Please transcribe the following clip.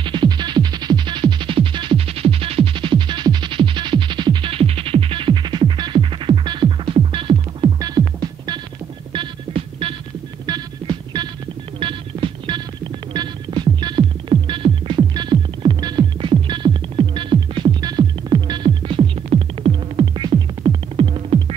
(no speech)